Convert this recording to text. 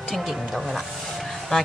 清潔唔到噶啦。但係。